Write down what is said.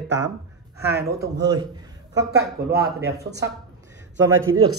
8, hai lỗ thông hơi. Góc cạnh của loa thì đẹp xuất sắc. Dòng này thì được.